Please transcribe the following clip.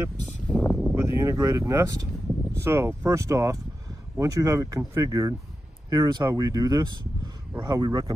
Tips with the integrated nest. So first off, once you have it configured, here is how we do this, or how we recommend.